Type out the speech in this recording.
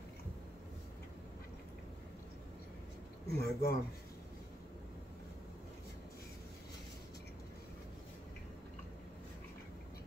Oh my God.